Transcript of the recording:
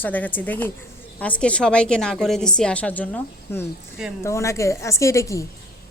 দেখাচ্ছি, দেখি আজকে সবাইকে না করে দিচ্ছি আসার জন্য। তো ওনাকে আজকে এটা কি?